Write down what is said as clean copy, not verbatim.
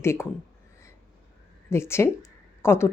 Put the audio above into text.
দেখুন, দেখছেন কত।